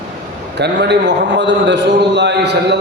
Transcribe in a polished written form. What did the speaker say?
கண்மணி முஹம்மது ரசூலுல்லாஹி.